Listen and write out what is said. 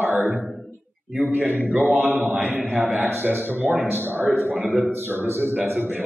Card, you can go online and have access to Morningstar. It's one of the services that's available.